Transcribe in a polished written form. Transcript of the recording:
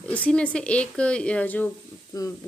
उसी में से एक जो।